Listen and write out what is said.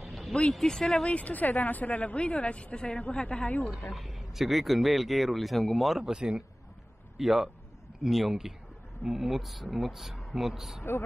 Võitis selle võistluse ja tänu sellele võidule siis ta sai nagu ühe tähe juurde. See kõik on veel keerulisem, kui ma arvasin. Ja nii ongi. Muts, muts, muts.